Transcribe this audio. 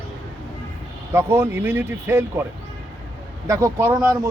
তখন immunity fail করে। দেখো, করোনার।